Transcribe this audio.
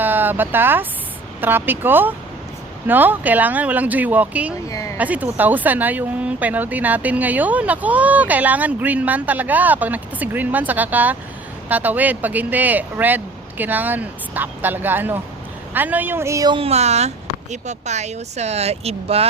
Batas, trapiko, no? Kailangan walang jaywalking. Oh, yes. Kasi 2,000 na yung penalty natin ngayon. Ako, kailangan green man talaga. Pag nakita si green man, saka ka tatawid. Pag hindi, red, kailangan stop talaga. Ano? Ano yung iyong ipapayo sa iba?